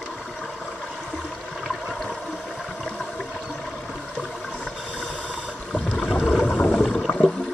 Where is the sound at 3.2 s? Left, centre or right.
Centre.